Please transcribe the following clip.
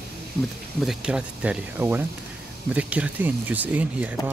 مذكرات التالية. أولا مذكرتين جزئين هي عبارة.